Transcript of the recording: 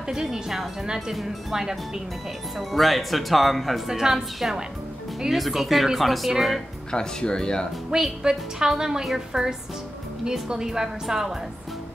The Disney Challenge, and that didn't wind up being the case. So right, so Tom has the edge. Tom's gonna win. Are you musical theater connoisseur. Connoisseur, yeah. Wait, but tell them what your first musical that you ever saw was.